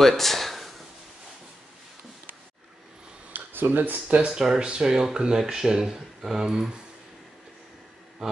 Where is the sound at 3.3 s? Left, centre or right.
Right.